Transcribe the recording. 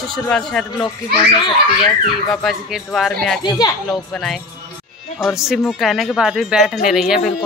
शुरुआत शायद ब्लॉग की हो नहीं सकती है कि बाबा जी के द्वार में आके हम ब्लॉग बनाए। और सिमू कहने के बाद भी बैठ नहीं रही है बिल्कुल।